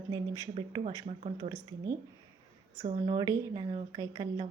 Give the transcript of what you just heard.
15 ನಿಮಿಷ ಬಿಟ್ಟು ವಾಶ್ ಮಾಡ್ಕೊಂಡು ತೋರಿಸ್ತೀನಿ. ಸೊ ನೋಡಿ, ನಾನು ಕೈಕಾಲೆಲ್ಲ.